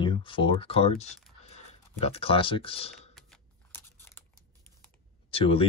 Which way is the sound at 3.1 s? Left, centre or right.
Centre.